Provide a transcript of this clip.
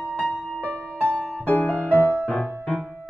(no speech)